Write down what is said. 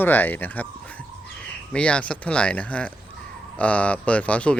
าไหร่นะครับ ไม่ยากสักเท่าไหร่นะฮะ เปิดฝาสูบ